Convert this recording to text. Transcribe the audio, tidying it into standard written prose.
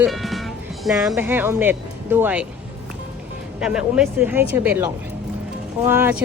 น้ำไปให้ออมเล็ตด้วย แต่แม่อุ้มไม่ซื้อให้เชอร์เบตหรอก เพราะว่าเช